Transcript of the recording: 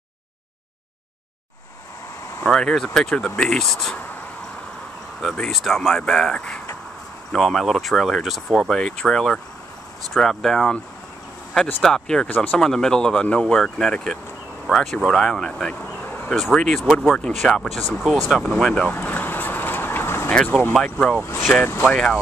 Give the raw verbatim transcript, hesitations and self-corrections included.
All right, here's a picture of the beast. The beast on my back. No, on my little trailer here, just a four by eight trailer, strapped down. Had to stop here because I'm somewhere in the middle of a nowhere Connecticut, or actually Rhode Island, I think. There's Reedy's Woodworking Shop, which has some cool stuff in the window. And here's a little micro shed playhouse.